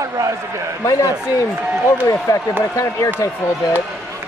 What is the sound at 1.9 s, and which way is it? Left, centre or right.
Speech, left.